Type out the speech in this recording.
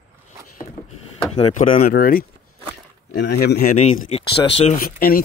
that I put on it already. And I haven't had any excessive any.